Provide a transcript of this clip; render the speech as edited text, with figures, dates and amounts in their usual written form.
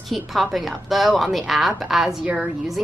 Keep popping up though on the app as you're using.